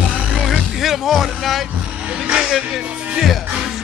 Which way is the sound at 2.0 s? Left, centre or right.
Right.